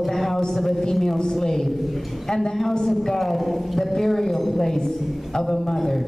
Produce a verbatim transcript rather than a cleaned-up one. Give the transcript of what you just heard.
The house of a female slave, and the house of God, the burial place of a mother.